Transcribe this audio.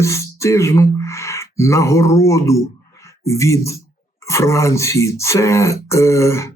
Престижну нагороду від Франції. Це